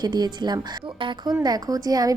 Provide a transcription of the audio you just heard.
দিয়েছিলাম। তো এখন দেখো যে আমি